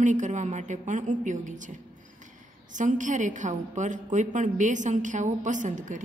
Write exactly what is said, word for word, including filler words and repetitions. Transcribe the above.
કરવા માટે પણ ઉપયોગી છે. સંખ્યા રેખા ઉપર કોઈપણ બે સંખ્યાઓ પસંદ કરી.